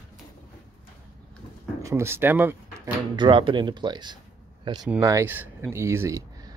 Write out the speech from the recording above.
From the stem of and drop it into place. That's nice and easy.